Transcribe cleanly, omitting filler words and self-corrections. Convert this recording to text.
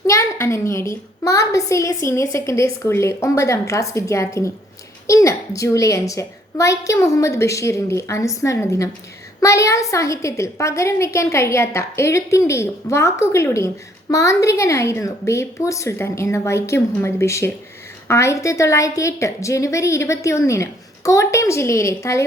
ഞാൻ അനന്യടി, Mar Baselios senior secondary സ്കൂളിലെ 9ാം class വിദ്യാർത്ഥിനി. ഇന്ന് ജൂലൈ 5 വൈക്കം മുഹമ്മദ് ബഷീറിന്റെ അനുസ്മരണ ദിനം. മലയാള സാഹിത്യത്തിൽ പകരം വയ്ക്കാൻ കഴിയാത്ത എഴുത്തിന്റെയും വാക്കുകളുടെയും മാന്ത്രികനായിരുന്നു ബേപ്പൂർ സുൽത്താൻ എന്ന വൈക്കം മുഹമ്മദ് ബഷീർ. 1908 ജനുവരി 21-ന് കോട്ടയം ജില്ലയിലെ